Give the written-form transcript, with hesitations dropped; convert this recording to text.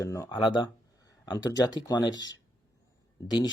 জন্য আলাদা। আন্তর্জাতিক মানের দিনী।